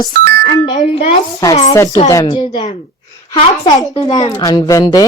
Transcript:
And elders had said to them. Had said to them. And when they